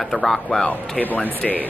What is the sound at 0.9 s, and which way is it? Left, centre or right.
Speech, left.